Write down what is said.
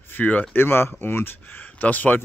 Für immer und das freut